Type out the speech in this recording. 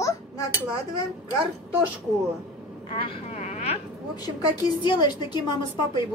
Накладываем картошку. Ага. В общем, какие сделаешь, такие мама с папой.